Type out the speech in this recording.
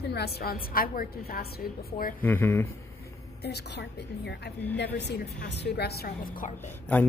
In restaurants, I've worked in fast food before. Mm-hmm. There's carpet in here. I've never seen a fast food restaurant with carpet. I